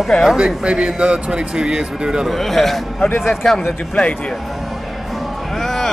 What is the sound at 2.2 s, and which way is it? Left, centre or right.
A man's voice, centre.